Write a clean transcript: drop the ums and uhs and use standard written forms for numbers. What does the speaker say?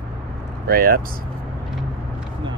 Ray Epps? No.